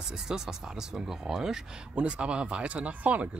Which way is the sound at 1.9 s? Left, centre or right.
Right.